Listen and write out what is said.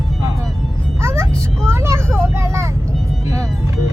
ಅವಾಗ ಸ್ಕೂಲೇ ಹೋಗಲ್ಲ ಅಂತ.